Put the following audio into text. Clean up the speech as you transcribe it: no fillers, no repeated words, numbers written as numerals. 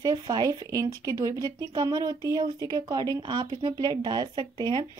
से 5 इंच की दूरी पर जितनी कमर होती है उसी के अकॉर्डिंग आप इसमें प्लेट डाल सकते हैं।